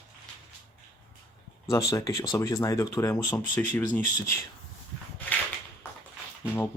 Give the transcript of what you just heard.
Zawsze jakieś osoby się znajdą, które muszą przyjść i zniszczyć. Nie mogą.